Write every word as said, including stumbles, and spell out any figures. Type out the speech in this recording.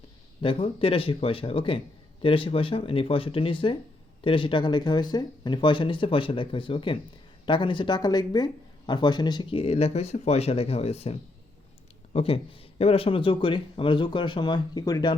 দেখো তেরাশি পয়সা। ওকে, তেরাশি পয়সা মানে পয়সাটা নিচে তেরাশি টাকা লেখা হয়েছে, মানে পয়সা নিচে পয়সা লেখা হয়েছে। ওকে, টাকা নিচে টাকা লিখবে আর পয়সা নিচে কি লেখা হয়েছে? পয়সা লেখা হয়েছে। ওকে, এবার আসলে আমরা যোগ করি। আমরা যোগ করার সময় কি করি? ডান।